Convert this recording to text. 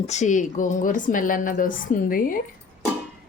మంచి గోంగూర స్మెల్ అన్నది వస్తుంది.